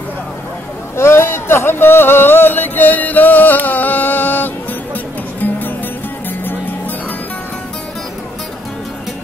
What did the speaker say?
اي تحمل قيلة.